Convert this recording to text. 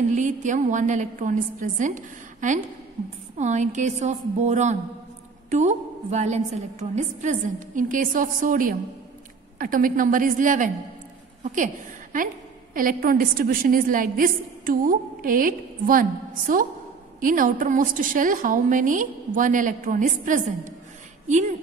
In lithium, 1 electron is present, and in case of boron, 2 valence electron is present. In case of sodium, atomic number is 11. Okay, and electron distribution is like this, 2, 8, 1. So in outermost shell, how many 1 electron is present? In